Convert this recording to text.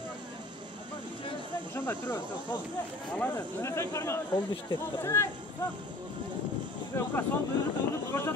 Ошондой тура, сол. Молодец. Колду иштетти. Ука, солду ыргытып, ыргытып көрсөт.